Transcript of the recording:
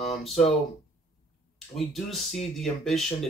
So we do see the ambition, the